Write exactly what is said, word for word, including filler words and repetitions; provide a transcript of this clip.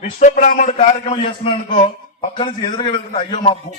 విశ్వబ్రాహ్మణుడు కార్యక్రమం చేస్తున్నాడు అనుకో, పక్క నుంచి ఎదురుగా వెళ్తున్నా, అయ్యో మా.